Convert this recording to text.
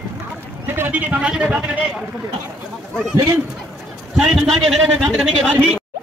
चक्रवर्ती के साम्राज्य को प्राप्त करके, लेकिन सारे संसार के वैभव को प्राप्त करने के बाद भी।